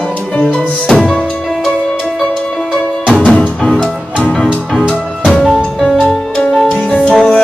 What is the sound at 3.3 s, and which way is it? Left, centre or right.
Music, centre.